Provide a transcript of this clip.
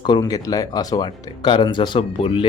करून घेतलाय असं वाटतंय, कारण जसं बोलले.